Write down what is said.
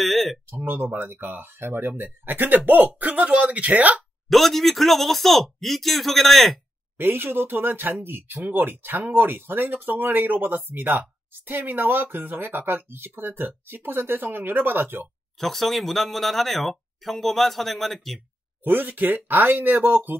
정론으로 말하니까 할 말이 없네. 아, 근데 뭐 큰 거 좋아하는 게 죄야? 넌 이미 글러먹었어! 이 게임 속의 나의! 메이슈 도토는 잔디, 중거리, 장거리, 선행적성을 A로 받았습니다. 스태미나와 근성에 각각 20%, 10%의 성장률을 받았죠. 적성이 무난무난하네요. 평범한 선행마 느낌. 고유 스킬 I never.